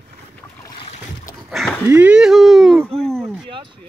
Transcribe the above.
Ihu!